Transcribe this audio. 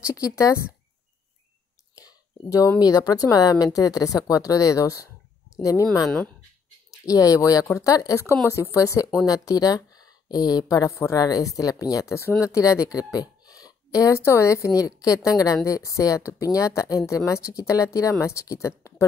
Chiquitas, yo mido aproximadamente de 3 a 4 dedos de mi mano y ahí voy a cortar. Es como si fuese una tira para forrar la piñata. Es una tira de crepé. Esto va a definir qué tan grande sea tu piñata. Entre más chiquita la tira, más chiquita,